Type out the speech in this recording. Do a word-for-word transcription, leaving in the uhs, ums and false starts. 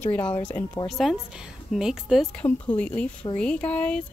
three dollars and four cents. Makes this completely free, guys.